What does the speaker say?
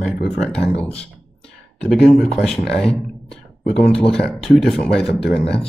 Made with rectangles. To begin with question A, we're going to look at two different ways of doing this.